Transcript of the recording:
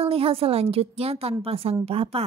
Melihat selanjutnya tanpa sang papa.